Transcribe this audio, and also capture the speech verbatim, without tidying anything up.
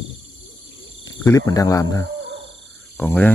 Clip mình đang làm thôi. Còn